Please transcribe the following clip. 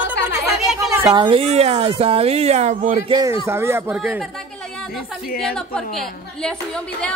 Sabía, ¿por qué? Sabía por qué. Es verdad que la Diana no está mintiendo porque le subió un video.